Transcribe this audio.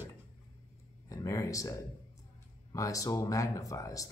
And Mary said, "My soul magnifies